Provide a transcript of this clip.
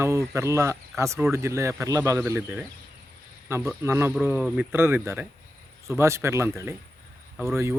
ನಾವು ಪೆರ್ಲ, ಕಾಸರಗೋಡು ಜಿಲ್ಲೆಯ ಪೆರ್ಲ ಭಾಗದಲ್ಲಿದ್ದೇವೆ. ನನ್ನೊಬ್ಬರು ಮಿತ್ರರಿದ್ದಾರೆ, ಸುಭಾಷ್ ಪೆರ್ಲ ಅಂತೇಳಿ. ಅವರು ಯುವ.